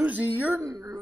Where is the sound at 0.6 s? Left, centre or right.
Right.